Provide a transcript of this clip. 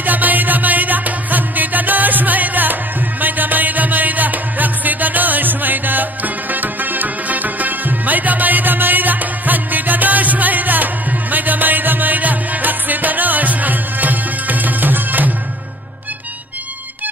می‌ده می‌ده خندیدنش می‌ده، می‌ده می‌ده می‌ده رقصیدنش می‌ده، می‌ده می‌ده می‌ده خندیدنش می‌ده، می‌ده می‌ده می‌ده رقصیدنش می‌ده.